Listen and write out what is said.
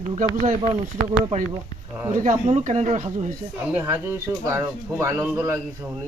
দুৰ্গা পূজা এইবাৰ অনুষ্ঠিত কৰিব পাৰিব, গতিকে আপোনালোক কেনেদৰে সাজু হৈছে? আমি সাজু হৈছোঁ আৰু খুব আনন্দ লাগিছে শুনি।